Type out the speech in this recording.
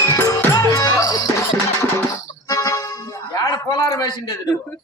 యాడ పోలారం వేసిండేది నువ్వు?